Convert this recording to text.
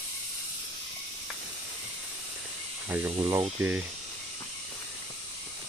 Hav zoov laus ces.